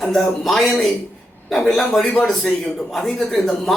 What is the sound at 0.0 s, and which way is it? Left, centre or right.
Speech, centre.